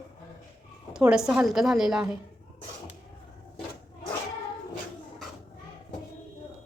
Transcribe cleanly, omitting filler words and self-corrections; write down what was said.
थोडंसं हलकं झालेलं आहे.